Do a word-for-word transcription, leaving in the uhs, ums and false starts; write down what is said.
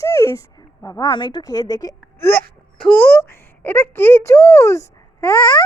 বাবা, আমি একটু খেয়ে দেখি। থু, এটা কি জুস? হ্যাঁ।